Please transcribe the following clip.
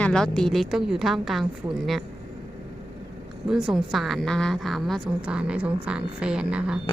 แล้วตีเล็กต้องอยู่ท่ามกลางฝุ่นเนี่ย บุญสงสารนะคะ ถามว่าสงสารไหมสงสารแฟนนะคะ